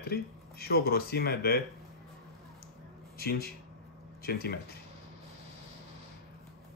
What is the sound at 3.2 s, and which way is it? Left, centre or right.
Speech, left.